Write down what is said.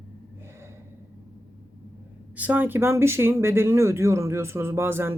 Sanki ben bir şeyin bedelini ödüyorum diyorsunuz bazen.